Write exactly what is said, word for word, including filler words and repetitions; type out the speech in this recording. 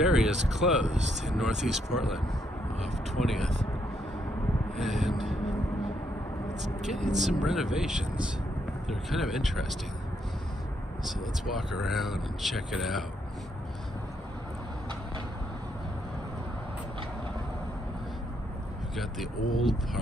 Area is closed in Northeast Portland off twentieth, and it's getting some renovations. They're kind of interesting. So let's walk around and check it out. We've got the old part.